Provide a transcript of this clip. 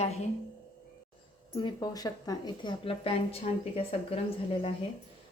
आहे. तुम्ही पाहू शकता, इथे आपला पॅन छानपैकी असा गरम झालेला आहे.